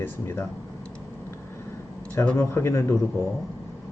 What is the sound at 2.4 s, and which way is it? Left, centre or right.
Speech, left.